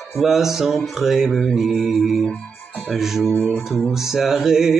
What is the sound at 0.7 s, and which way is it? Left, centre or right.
Music, centre.